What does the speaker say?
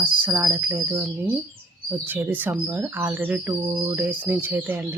అస్సలు ఆడట్లేదు అని. వచ్చేది summer. Already 2 days నుంచి అయితే ఎండలు.